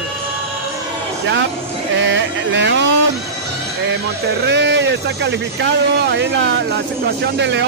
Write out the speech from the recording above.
Ya León, Monterrey está calificado, ahí la situación de León.